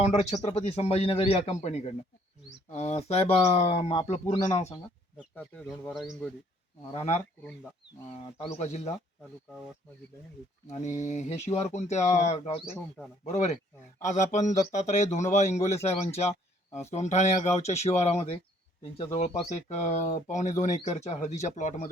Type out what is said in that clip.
Founder Chhatrapati Sambhajinagar या कंपनीकडनं. साहेब, आपलं पूर्ण नाव सांगा. दत्तात्रय धोंडबारा इंगोली. राहणार? कुरुंदा. तालुका, जिल्हा? तालुका वसमत, जिल्हा हिंगोली. आणि हे शिवार कोणत्या गावचं आहे? सोमठाणा. बरोबर आहे. हा. आज आपण दत्तात्रय धोंडोबा इंगोले साहेबांच्या सोमठाणे या गावच्या शिवारामध्ये त्यांच्या जवळपास एक 1.75 एकरच्या हळदीच्या प्लॉटमध्ये.